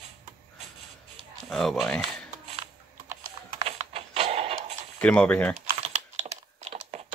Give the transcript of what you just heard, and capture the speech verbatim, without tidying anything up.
Oh boy. Get him over here.